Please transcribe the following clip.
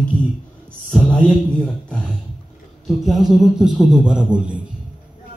की सलाहियत नहीं रखता है, तो क्या जरूरत है उसको दोबारा बोलने की?